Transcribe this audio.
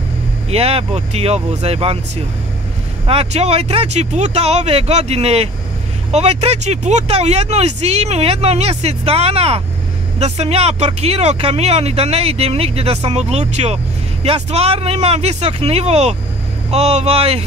Jebo ti ovu zajebanciju. Znači, ovo je treći puta ove godine, ovo je treći puta u jednoj zimi, u jednom mjesec dana, da sam ja parkirao kamion i da ne idem nigdje, da sam odlučio. Ja stvarno imam visok nivo, ovaj,